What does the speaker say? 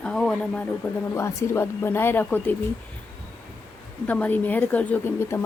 આવો અને મારા ઉપર તમારું આશીર્વાદ બનાવી રાખો તેવી તમારી મહેર કરજો, કેમ કે.